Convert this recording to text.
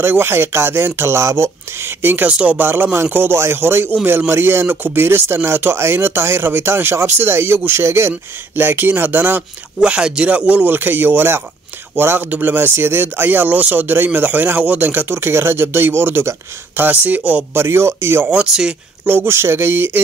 Waxay qaadeen tallaabo, inkastoo baarlamaankoodu ay horay u meelmariyeen ku biirista NATO ayna tahay rabitaan shacab sida iyagu sheegeen, laakiin haddana waxaa jira walwalka iyo walaaca. Waraaq diblomaasiyadeed ayaa loo soo diray madaxweynaha wadanka Turkiga Rajab Tayyib Erdogan, taasi oo baryo iyo codsi loogu sheegay.